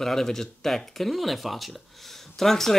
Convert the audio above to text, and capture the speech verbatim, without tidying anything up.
Vegeta Tech, che non è facile. Trunks.